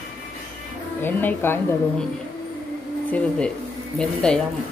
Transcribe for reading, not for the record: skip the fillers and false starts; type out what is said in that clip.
எண்ணெய் காய்ந்ததும் சிறிது வெந்தயம்.